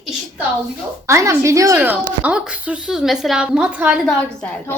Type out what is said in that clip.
Eşit dağılıyor. Aynen Eşit biliyorum. Ama kusursuz mesela mat hali daha güzeldi.